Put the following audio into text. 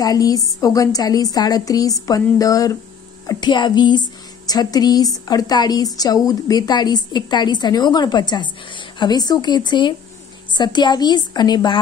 40, 39, 37, 15, 28, 36, 48, 14, 42, 41 અને 49. હવે શું કે છે? 27 અને 12.